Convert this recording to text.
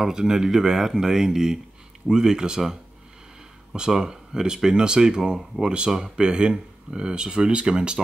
Du den her lille verden, der egentlig udvikler sig, og så er det spændende at se på, hvor det så bærer hen. Selvfølgelig skal man